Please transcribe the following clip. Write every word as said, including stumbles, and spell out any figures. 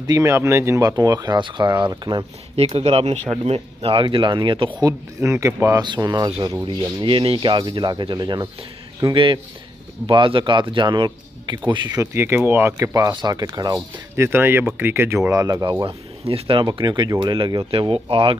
सर्दी में आपने जिन बातों का ख़ास ख्याल रखना है, एक अगर आपने शेड में आग जलानी है तो ख़ुद उनके पास होना ज़रूरी है, ये नहीं कि आग जला के चले जाना, क्योंकि बाज़ औक़ात जानवर की कोशिश होती है कि वो आग के पास आके खड़ा हो। जिस तरह ये बकरी के जोड़ा लगा हुआ है, इस तरह बकरियों के जोड़े लगे होते हैं, वो आग।